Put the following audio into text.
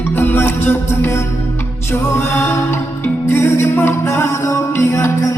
너만 좋다면 좋아. 그게 뭐라도 네가.